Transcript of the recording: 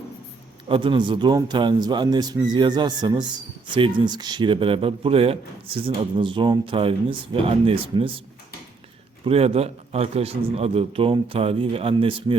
Adınızı, doğum tarihinizi ve anne isminizi yazarsanız sevdiğiniz kişiyle beraber buraya sizin adınız, doğum tarihiniz ve anne isminiz. Buraya da arkadaşınızın adı, doğum tarihi ve anne ismini.